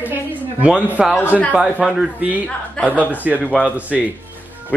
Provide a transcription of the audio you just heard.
1,500 feet? I'd love to see. That'd be wild to see.